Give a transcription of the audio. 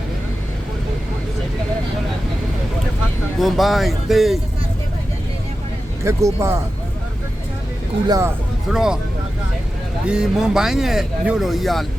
မွန်ဘိုင်းတေးခေကိုပါကူလာဆိုတော့ဒီမွန်ဘိုင်းရဲ့မြို့တော်ကြီးက။